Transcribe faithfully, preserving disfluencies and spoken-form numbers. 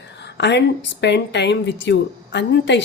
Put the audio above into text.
And spend time with you. అంత.